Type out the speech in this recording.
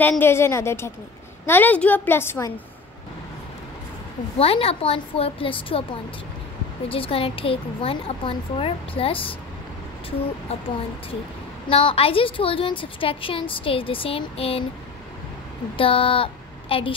Then there's another technique. Now let's do a plus 1. 1 upon 4 plus 2 upon 3. We're just going to take 1 upon 4 plus 2 upon 3. Now I just told you in subtraction stays the same, in the addition.